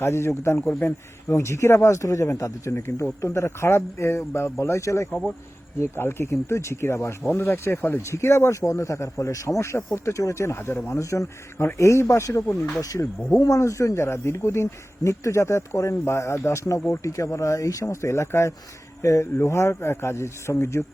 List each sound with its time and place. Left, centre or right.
0.0 s speech: left
8.0 s speech: left